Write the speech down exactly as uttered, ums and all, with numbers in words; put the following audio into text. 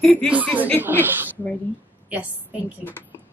Ready? Yes, thank you.